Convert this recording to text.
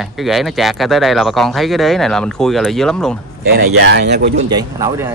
Cái rễ nó chạc ra tới đây là bà con thấy cái đế này là mình khui ra là dữ lắm luôn. Cây này già nha cô chú anh chị, nổi.